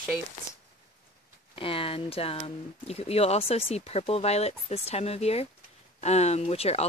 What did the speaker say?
Shaped. And you'll also see purple violets this time of year, which are